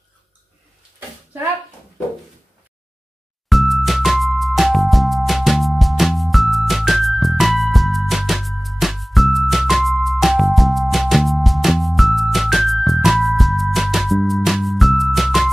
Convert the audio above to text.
Sarap!